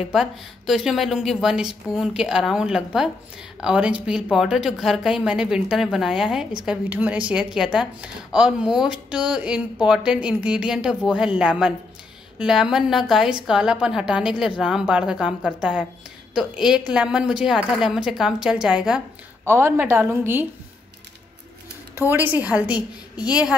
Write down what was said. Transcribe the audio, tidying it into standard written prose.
एक बार। तो इसमें मैं लूँगी 1 स्पून के अराउंड लगभग orange peel powder, जो घर का ही मैंने विंटर में बनाया है, इसका वीडियो मैंने शेयर किया था। और most important ingredient है वो है लेमन। लेमन ना गाइस कालापन हटाने के लिए रामबाण का काम करता है। तो एक लेमन, मुझे आधा लेमन से काम चल जाएगा। और मैं डालूँगी थोड़ी सी हल्दी। ये।